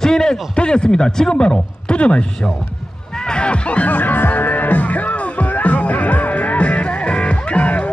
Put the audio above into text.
진행되겠습니다. 지금 바로 도전하십시오.